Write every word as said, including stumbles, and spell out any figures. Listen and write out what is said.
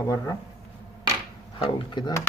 بره. هقول كده.